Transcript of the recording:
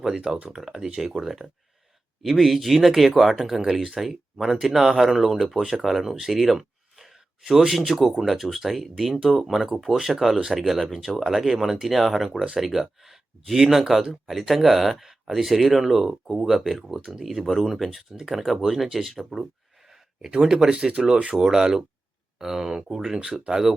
అది తాగుతుంటారు. అది చేయకూడదట. ఇవి జీర్ణక్రియకు ఆటంకం కలిగిస్తాయి. మనం తిన్న ఆహారంలో ఉండే పోషకాలను శరీరం శోషించుకోకుండా చూస్తాయి. దీంతో మనకు పోషకాలు సరిగ్గా లభించవు. అలాగే మనం తినే ఆహారం కూడా సరిగ్గా జీర్ణం కాదు. ఫలితంగా అది శరీరంలో కొవ్వుగా పేరుకుపోతుంది. ఇది బరువును పెంచుతుంది. కనుక భోజనం చేసేటప్పుడు ఎటువంటి పరిస్థితుల్లో సోడాలు, కూల్ డ్రింక్స్.